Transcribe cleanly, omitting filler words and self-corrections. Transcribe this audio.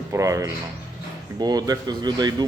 Правильно. Бо дехто з людей думає,